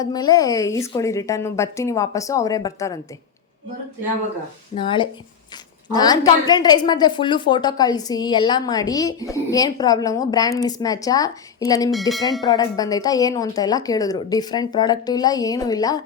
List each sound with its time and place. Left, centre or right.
0.0 s a woman's voice: centre
4.7 s a woman's voice: centre
11.9 s speech: centre
12.5 s a woman's voice: centre